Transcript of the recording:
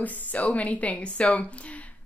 So many things. So.